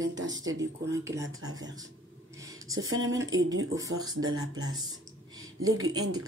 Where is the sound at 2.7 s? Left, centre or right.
Right.